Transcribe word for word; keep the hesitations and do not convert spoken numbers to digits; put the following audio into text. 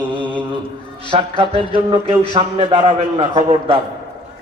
সাক্ষাতের জন্য কেউ সামনে দাঁড়াবেন না, খবরদার।